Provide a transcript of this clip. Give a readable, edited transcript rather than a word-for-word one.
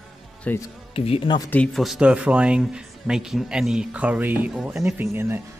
So it's give you enough deep for stir frying, making any curry or anything in it.